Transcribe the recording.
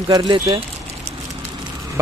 कर लेते हैं।